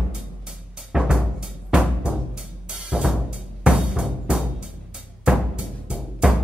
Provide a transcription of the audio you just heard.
(no speech)